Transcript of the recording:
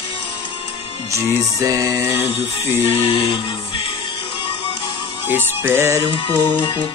Dizendo, filho, espere um pouco.